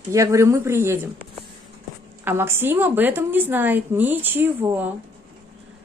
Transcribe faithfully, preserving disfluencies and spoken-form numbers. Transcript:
Я говорю, мы приедем. А Максим об этом не знает ничего.